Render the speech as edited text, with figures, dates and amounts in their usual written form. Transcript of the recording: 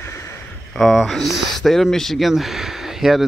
State of Michigan had